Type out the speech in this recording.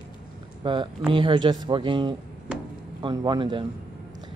But me and her just working on one of them.